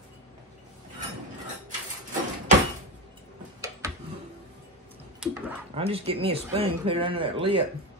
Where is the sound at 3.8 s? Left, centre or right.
Centre.